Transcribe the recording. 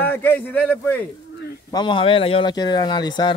Casey, dele pues. Vamos a verla, yo la quiero ir a analizar.